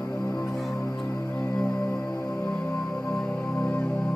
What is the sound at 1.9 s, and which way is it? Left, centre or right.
Music, centre.